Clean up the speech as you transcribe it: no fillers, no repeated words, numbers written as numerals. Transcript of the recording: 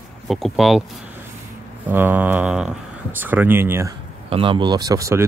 Покупал с хранения. Она была вся в